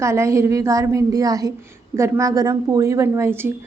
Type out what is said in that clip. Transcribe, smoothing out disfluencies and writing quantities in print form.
हिरवीगार भेंडी आहे. गरमागरम पोळी बनवायची.